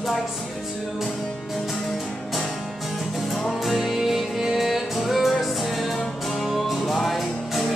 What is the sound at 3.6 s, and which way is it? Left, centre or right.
Music, centre.